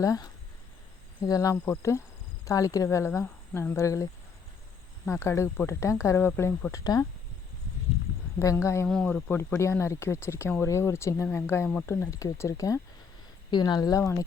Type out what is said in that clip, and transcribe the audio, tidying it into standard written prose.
இதெல்லாம் போட்டு தாளிக்கிற வேலை தான் நண்பர்களே. நான் கடுகு போட்டுட்டேன், கருவேப்பிலையும் போட்டுட்டேன். வெங்காயமும் ஒரு பொடி பொடியாக நறுக்கி வச்சுருக்கேன். ஒரே ஒரு சின்ன வெங்காயம் மட்டும் நறுக்கி வச்சுருக்கேன். இது நல்லா வணக்கி.